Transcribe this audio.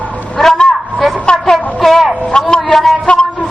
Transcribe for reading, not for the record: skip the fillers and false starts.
그러나 제18대 국회 정무위원회 청원심사.